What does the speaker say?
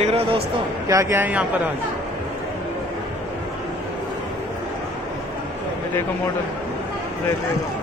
देख रहे हो दोस्तों क्या क्या है यहाँ पर आज। ये देखो मॉडल रेलवे का।